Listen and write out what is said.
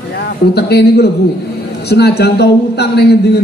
Uteke niku lho, Bu. Senajan to utang ning ngendi.